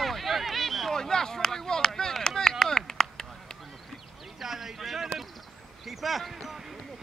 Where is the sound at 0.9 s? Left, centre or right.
Centre.